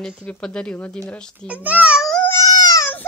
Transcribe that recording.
Я тебе подарил на день рождения. Да.